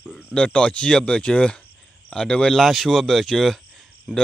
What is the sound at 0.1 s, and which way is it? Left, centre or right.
Speech, centre.